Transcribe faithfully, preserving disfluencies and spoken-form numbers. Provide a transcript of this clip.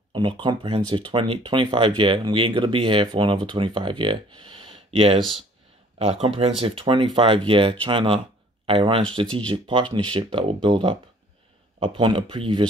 On a comprehensive twenty, twenty-five year, and we ain't gonna be here for another twenty-five year, years, uh, comprehensive twenty-five year China-Iran strategic partnership that will build up upon a previous.